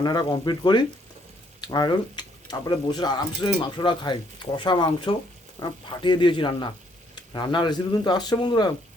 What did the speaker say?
রান্নাটা কমপ্লিট করি, আর তারপরে বসে আরামসে ওই মাংসটা খাই। কষা মাংস ফাটিয়ে দিয়েছি রান্নার রেসিপি কিন্তু আসছে বন্ধুরা।